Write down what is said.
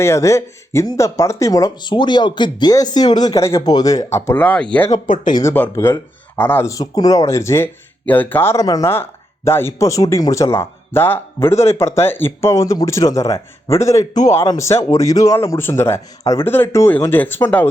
கிடையாது. இந்த படத்தின் மூலம் சூர்யாவுக்கு தேசிய விருதும் கிடைக்க போகுது அப்படிலாம் ஏகப்பட்ட எதிர்பார்ப்புகள். ஆனால் அது சுக்குநூறாக உடஞ்சிருச்சு. அது காரணம் என்னன்னா, இப்போ ஷூட்டிங் முடிச்சிடலாம், விடுதலை படத்தை இப்போ வந்து முடிச்சுட்டு வந்துடுறேன், விடுதலை 2 ஆரம்பித்தேன் ஒரு 20 நாளில் முடிச்சு வந்துடுறேன், அது விடுதலை 2 கொஞ்சம் எக்ஸ்பெண்ட் ஆகுது.